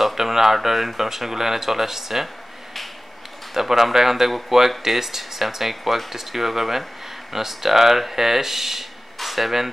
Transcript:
Software hardware ইনফরমেশনগুলো এখানে চলে আসছে। তারপর আমরা এখন দেখব quick test. Samsung quick test কীভাবে করবেন? *#7।